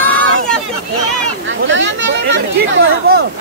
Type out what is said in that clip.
Ay, ya sé quién. El chico es vos.